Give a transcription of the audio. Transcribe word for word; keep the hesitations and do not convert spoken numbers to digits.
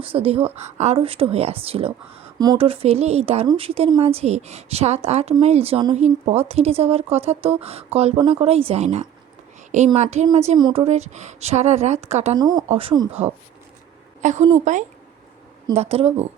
দেহ আড়ষ্ট হয়ে আসছিল। মোটর ফেলে এই দারুণ শীতের মাঝে সাত আট মাইল জনহীন পথ হেঁটে যাওয়ার কথা তো কল্পনা করাই যায় না। এই মাঠের মাঝে মোটরের সারা রাত কাটানো অসম্ভব। এখন উপায়? ডাক্তারবাবু।